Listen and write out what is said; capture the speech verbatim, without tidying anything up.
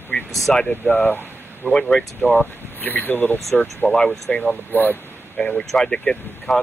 We decided, uh, we went right to dark. Jimmy did a little search while I was staying on the blood, and we tried to get in contact.